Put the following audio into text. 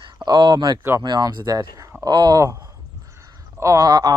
Oh my god, my arms are dead. Oh,